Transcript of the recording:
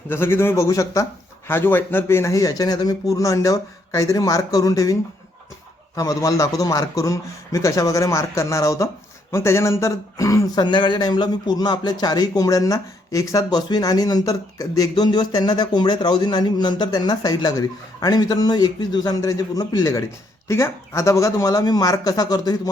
जसं की तुम्ही बघू शकता, हा जो व्हाईटनर पेन आहे याच्याने आता मी पूर्ण अंड्यावर काहीतरी मार्क करून ठेवीन. थांबा, तुम्हाला दाखवतो मार्क करून मी कशा प्रकारे मार्क करणार आहोत. मग त्याच्यानंतर संध्याकाळच्या टाईमला मी पूर्ण आपल्या चारही कोंबड्यांना एकसाथ बसवीन आणि नंतर 1-2 दिवस त्यांना त्या कोंबड्यात राहू देईन आणि नंतर त्यांना साईडला करीन. आणि मित्रांनो, 21 दिवसानंतर यांचे पूर्ण पिल्ले काढीन. ठीक आहे, आता बघा तुम्हाला मी मार्क कसा करतो हे तुम्हाला.